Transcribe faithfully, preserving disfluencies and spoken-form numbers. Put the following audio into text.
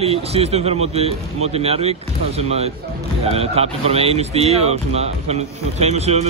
Í síðustu umferð á móti, móti Njarðvík, þar sem að ég meina, tapið bara með einu stigi og svona, svona, svona tveimur sögum.